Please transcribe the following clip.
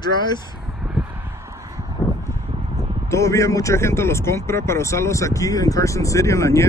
Drive. Todavía mucha gente los compra para usarlos aquí en Carson City en la nieve.